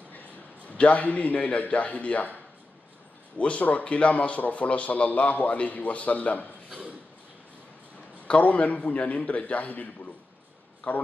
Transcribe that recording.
Jahili na ila jahiliya. Wo sɔrɔ kila ma sɔrɔ fɔlɔ sallallahu alaihi wasallam. Karo mɛn bunyanin tɛrɛ jahilil bolo. Karo.